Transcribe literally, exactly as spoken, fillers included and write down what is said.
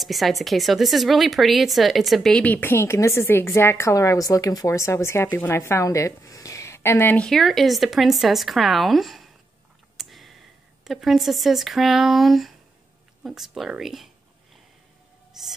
Besides the case. So this is really pretty. It's a it's a baby pink, and this is the exact color I was looking for, so I was happy when I found it. And then here is the princess crown. The princess's crown looks blurry.